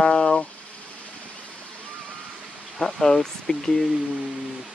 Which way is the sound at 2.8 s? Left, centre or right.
Centre.